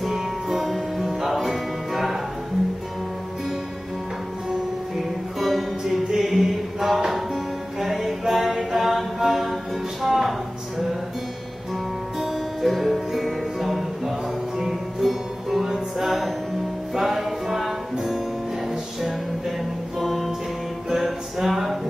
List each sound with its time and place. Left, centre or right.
0.0 s music: centre
5.4 s music: centre
7.8 s mantra: centre
10.0 s music: centre
12.2 s music: centre
20.0 s music: centre
20.9 s a sound: centre